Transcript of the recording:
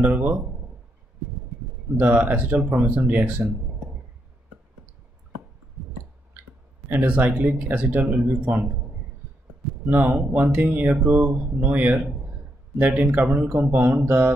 Undergo the acetal formation reaction and a cyclic acetal will be formed. Now one thing you have to know here, that in carbonyl compound the